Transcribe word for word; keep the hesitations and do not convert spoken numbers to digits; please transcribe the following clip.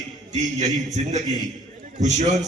दी यही जिंदगी, खुशियों.